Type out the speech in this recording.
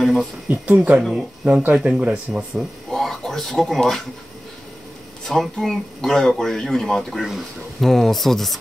ります。 1分間に何回転ぐらいします？わあ、これすごく回る。3分ぐらいはこれ優に回ってくれるんですよ。おお、そうです。